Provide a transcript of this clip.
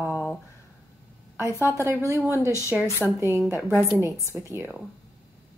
I thought that I really wanted to share something that resonates with you.